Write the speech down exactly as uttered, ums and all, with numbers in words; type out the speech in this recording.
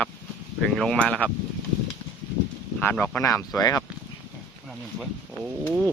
ผึ่งลงมาแล้วครับ ผ่านบอกพระนามสวยครับ น้ำยังสวย โอ้